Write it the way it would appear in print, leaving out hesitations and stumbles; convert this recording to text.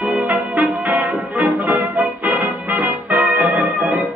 (no speech)